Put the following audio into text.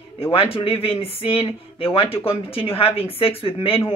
They want to live in sin. They want to continue having sex with men who